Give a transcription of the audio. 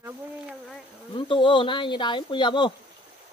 Mv duqv oc, naaiv nyei ndau mv bun yiem oc.